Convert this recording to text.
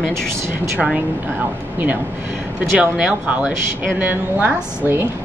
Interested in trying out, you know, the gel nail polish. And then lastly,